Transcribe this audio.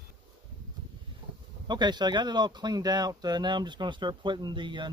Okay, so I got it all cleaned out. Now I'm just going to start putting the